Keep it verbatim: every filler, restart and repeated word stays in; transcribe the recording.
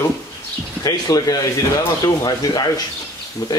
Geestelijk is hij er wel aan toe, maar hij is nu uit. Moet